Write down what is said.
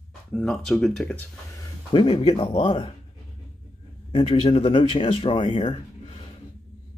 Not so good tickets. We may be getting a lot of entries into the no chance drawing here.